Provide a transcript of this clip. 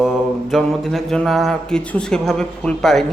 জন্মদিনের জন্য কিছু সেভাবে ফুল পাইনি।